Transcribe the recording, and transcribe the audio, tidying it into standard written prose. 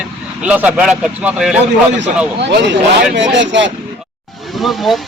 ಇಲ್ಲ ಸರ್, ಬೇಡ, ಖರ್ಚು ಮಾತ್ರ ಹೇಳಿ ಅಂತ ಅದಕ್ಕೂ ನಾವು ಹೇಳ್ತೀವಿ.